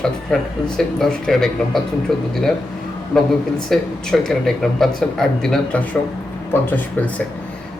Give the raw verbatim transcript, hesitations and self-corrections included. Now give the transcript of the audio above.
সাতশো ষাট ফিলসে, দশ ক্যারেট এক গ্রাম পাচ্ছেন চোদ্দো দিনার নব্বই ফিলসে, ছয় ক্যারেট এক গ্রাম পাচ্ছেন আট দিনার চারশো পঞ্চাশ ফিলসে।